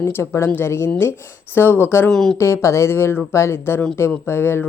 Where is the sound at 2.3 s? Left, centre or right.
Left.